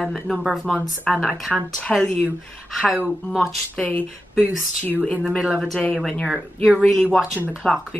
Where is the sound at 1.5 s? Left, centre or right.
Left.